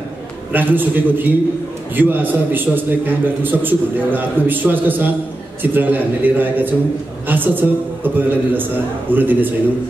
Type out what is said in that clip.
राख्न सकेको थिएँ। यो आशा विश्वासलाई कायम राख्न सक्छु भन्ने एउटा आत्मविश्वासका साथ चित्रालाई हामीले लिएर आएका छौँ। आशा छ तपाईँहरूलाई निराशा हुन दिने छैनौँ।